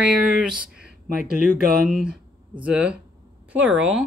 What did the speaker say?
My glue gun, the plural.